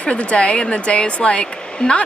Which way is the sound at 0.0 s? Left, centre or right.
Left.